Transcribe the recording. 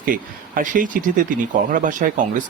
আর সেই চিঠিতে তিনি কড়া ভাষায় কংগ্রেস।